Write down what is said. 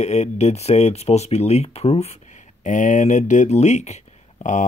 It did say it's supposed to be leak proof, and it did leak.